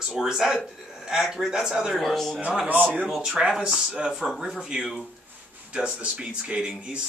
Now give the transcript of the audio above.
Or is that accurate? That's how they're. Well, not all. Well, Travis from Riverview does the speed skating. He's